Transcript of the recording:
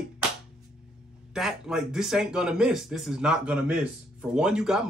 That, like, this ain't gonna miss. This is not gonna miss. For one, you got